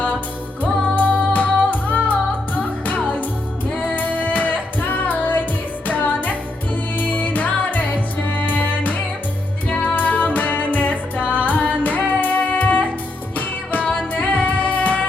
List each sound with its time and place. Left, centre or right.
0.6 s music: left